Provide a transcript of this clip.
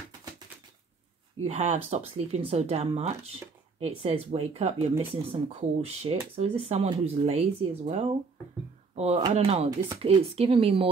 You have stop sleeping so damn much. It says wake up, you're missing some cool shit. So is this someone who's lazy as well? Or I don't know. It's giving me more.